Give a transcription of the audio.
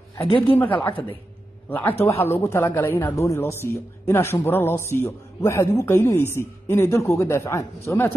Xageed geyn markaa lacagta de? Lacagta waxaa loogu talagalay inaa dhooni loo siiyo, inaa shumburo loo siiyo. Waxaad ugu qaylinaysay inay dalkooga daafacaan, soo maa?